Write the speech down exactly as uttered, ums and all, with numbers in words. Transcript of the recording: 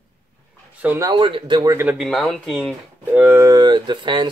So now we're, that we're gonna be mounting uh, the fans.